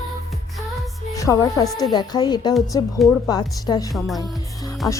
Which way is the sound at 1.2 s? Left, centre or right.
Centre.